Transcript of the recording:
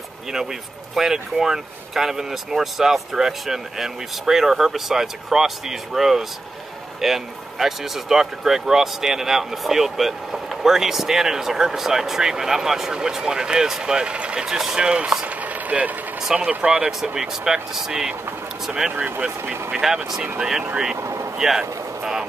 You know, we've planted corn kind of in this north-south direction, and we've sprayed our herbicides across these rows. And actually, this is Dr. Greg Ross standing out in the field, but where he's standing is a herbicide treatment. I'm not sure which one it is, but it just shows that some of the products that we expect to see some injury with, we haven't seen the injury yet.